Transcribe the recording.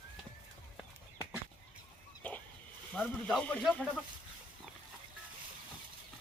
મારું બધું જવું પડશે હો ફટાફટ.